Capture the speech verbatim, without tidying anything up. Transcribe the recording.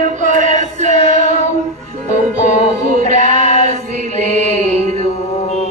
Coração, o povo brasileiro.